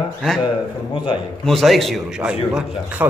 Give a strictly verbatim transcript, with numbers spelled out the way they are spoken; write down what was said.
ها؟ في ال mosaïque. Mosaïque yeux rouges، اي والله.